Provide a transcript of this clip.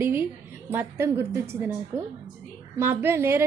మొత్తం గుర్తొచ్చింది నాకు. మా అబ్బాయి నేరేడు.